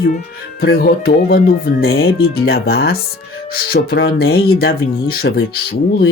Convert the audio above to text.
Приготовану в небі для вас, що про неї давніше ви чули.